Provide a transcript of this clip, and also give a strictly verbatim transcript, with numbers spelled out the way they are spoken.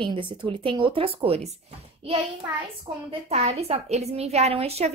Lindo esse tule, tem outras cores. E aí, mais como detalhes, eles me enviaram este